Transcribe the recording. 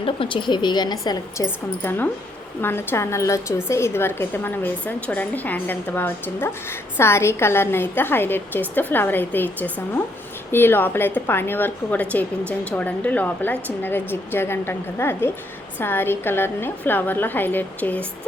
కొంచెం హెవీగానే సెలెక్ట్ చేసుకుంటాను. మన ఛానల్లో చూసే ఇదివరకు అయితే మనం వేసాం. చూడండి హ్యాండ్ ఎంత బాగా వచ్చిందో. శారీ కలర్ని అయితే హైలైట్ చేస్తూ ఫ్లవర్ అయితే ఇచ్చేసాము. ఈ లోపలైతే పానీ వర్క్ కూడా చేయించాను చూడండి. లోపల చిన్నగా జిగ్ జాగ్ అంటాం కదా, అది శారీ కలర్ని ఫ్లవర్లో హైలైట్ చేస్తూ.